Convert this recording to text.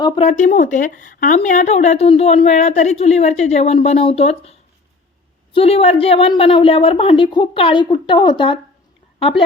अप्रतिम होते. आम्ही आठवड्यातून 2 वेळा तरी चुलीवरचे जेवण बनवतोच. चुलीवर जेवण बनवल्यावर भांडी खूप काळी कुट्ट होतात. आपल्या.